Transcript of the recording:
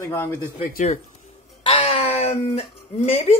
Wrong with this picture. Maybe.